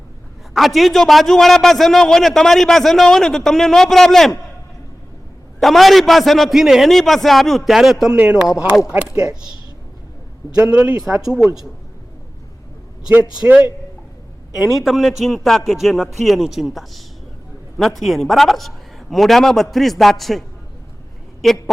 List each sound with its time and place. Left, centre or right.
0.5 s a man's voice: centre
5.5 s a man's voice: centre
10.7 s speech: right
11.0 s speech: centre
13.3 s a man's voice: centre
21.4 s a man's voice: centre